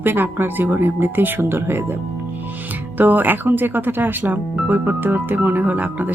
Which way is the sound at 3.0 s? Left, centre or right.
Right.